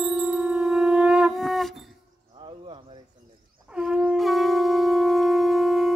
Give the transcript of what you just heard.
हाँ, वो हमारे।